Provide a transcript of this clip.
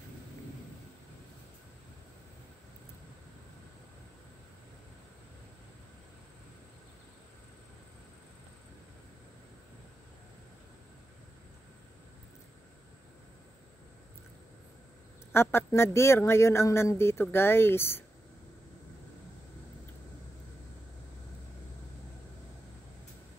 Apat na deer ngayon ang nandito, guys.